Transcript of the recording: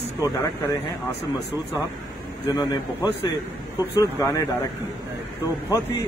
इसको डायरेक्ट करे हैं आसिम मसूद साहब, जिन्होंने बहुत से खूबसूरत गाने डायरेक्ट किए। तो बहुत ही।